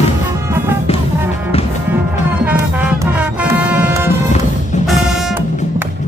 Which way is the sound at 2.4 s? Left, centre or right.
Centre.